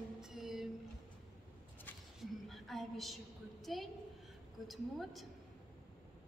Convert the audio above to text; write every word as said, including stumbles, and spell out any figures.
And uh, I wish you good day, good mood.